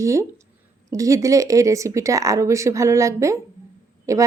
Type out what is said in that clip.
ঘি দিলে এই রেসিপিটা আরও বেশি ভালো লাগবে। এবার।